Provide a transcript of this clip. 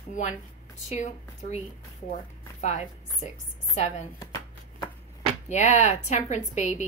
1, 2, 3, 4, 5, 6, 7. Yeah, Temperance, baby.